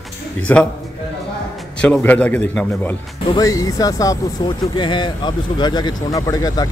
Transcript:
ईसा चलो अब घर जाके देखना अपने बाल। तो भाई ईसा साहब तो सो चुके हैं, अब इसको घर जाके छोड़ना पड़ेगा ताकि।